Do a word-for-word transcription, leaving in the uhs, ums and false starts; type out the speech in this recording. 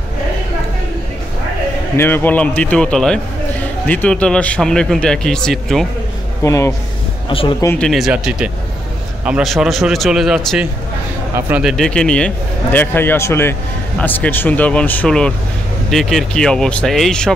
নেমে পড়লাম দ্বিতীয় তলায়। দ্বিতীয় তলার সামনে কিন্তু একই চিত্র, কোনো আসলে কমতি নেই যাত্রীতে। আমরা সরাসরি চলে যাচ্ছি আপনাদের ডেকে নিয়ে দেখাই আসলে আজকের সুন্দরবন ষোলোর ডেকের কি অবস্থা। এই সব।